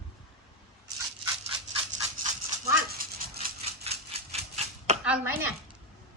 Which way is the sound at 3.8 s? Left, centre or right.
Centre.